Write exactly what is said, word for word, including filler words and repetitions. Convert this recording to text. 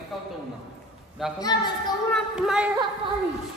Caută una. Dacă nu... Da, vezi că una mai era pe aici.